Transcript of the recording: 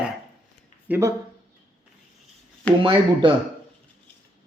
हे बघ, पुमाई बुट.